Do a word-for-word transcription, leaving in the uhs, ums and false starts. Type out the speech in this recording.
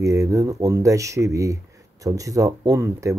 여기에는 on that ship이 전치사 on 때문에.